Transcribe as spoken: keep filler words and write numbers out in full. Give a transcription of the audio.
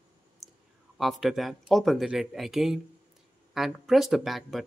After that, open the lid again and press the back button.